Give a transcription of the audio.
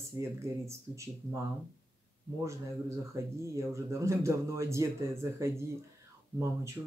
Свет горит, стучит: мам, можно? Я говорю, заходи, я уже давным-давно одетая, заходи. Мама, что?